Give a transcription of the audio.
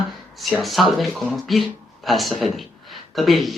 Siyasal ve ekonomik bir felsefedir. Tabi.